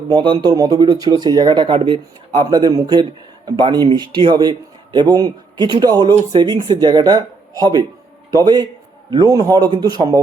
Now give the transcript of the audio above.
মতান্তর মতবিরোধ ছিল সেই জায়গাটা কাটবে। আপনাদের মুখের বাণী মিষ্টি হবে এবং কিছুটা হলেও সেভিংসের জায়গাটা হবে। তবে লোন হওয়ারও কিন্তু সম্ভাবনা।